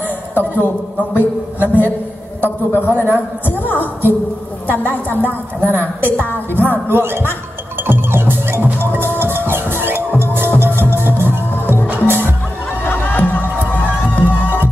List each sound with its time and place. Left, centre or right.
0.3 s a man's voice: left
1.1 s a man's voice: right
2.7 s a woman's voice: left
6.9 s a man's voice: right
7.8 s music: right
12.8 s music: left